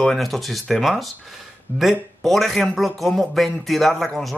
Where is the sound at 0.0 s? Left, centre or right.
Centre.